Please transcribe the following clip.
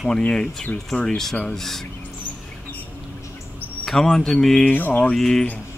28 through 30 says, "Come unto me, all ye